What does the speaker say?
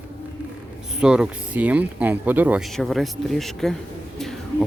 47. О, подорожчав рис трішки.